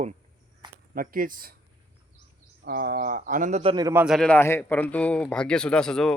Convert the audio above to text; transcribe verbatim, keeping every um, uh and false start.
नक्कीच अ, आनंद तर निर्माण झालेला आहे, परंतु भाग्यसुद्धा सजो.